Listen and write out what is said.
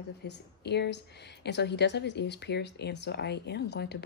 Of his ears, and so he does have his ears pierced, and so I am going to.